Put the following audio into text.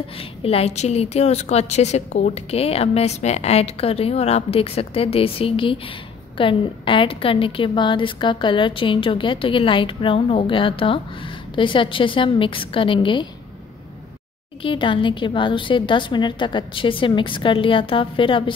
इलायची ली थी और उसको अच्छे से कूट के अब मैं इसमें ऐड कर रही हूँ। और आप देख सकते हैं देसी घी ऐड करने के बाद इसका कलर चेंज हो गया, तो ये लाइट ब्राउन हो गया था। तो इसे अच्छे से हम मिक्स करेंगे। घी डालने के बाद उसे 10 मिनट तक अच्छे से मिक्स कर लिया था। फिर अब